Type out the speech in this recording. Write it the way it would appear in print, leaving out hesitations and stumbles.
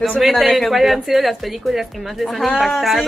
Comenten cuáles han sido las películas que más les han impactado.